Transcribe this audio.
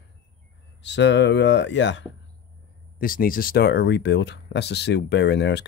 So yeah, this needs a starter rebuild. That's a sealed bearing there. It's